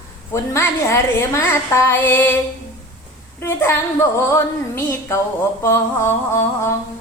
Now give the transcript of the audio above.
ฝนมาเหนือหรือมาใต้ หรือทางบนมีเก่าปอง